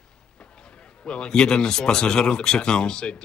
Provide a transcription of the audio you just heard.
Jeden z pasażerów krzyknął: